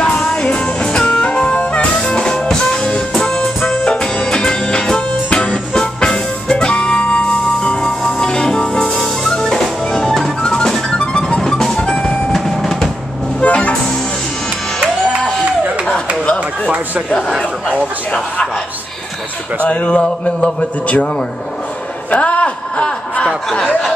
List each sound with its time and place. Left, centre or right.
0.0 s music: left
11.8 s music: centre
12.3 s train: centre
13.4 s music: left
19.6 s a man's voice: left
22.1 s a sound: left